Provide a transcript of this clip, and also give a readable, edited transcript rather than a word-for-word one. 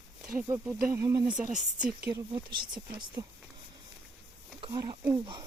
Треба буде, ну, у мене зараз стільки роботи, що це просто караул.